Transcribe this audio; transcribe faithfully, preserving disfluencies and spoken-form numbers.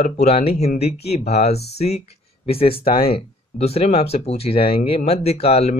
और पुरानी हिंदी की भाषिक विशेषताएं। दूसरे में आपसे पूछी जाएंगे मध्यकाल।